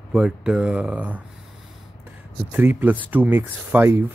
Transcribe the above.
But so 3 plus 2 makes 5.